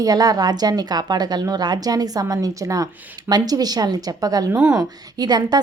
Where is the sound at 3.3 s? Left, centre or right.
Right.